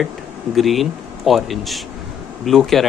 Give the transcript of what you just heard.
Green, orange, blue क्या।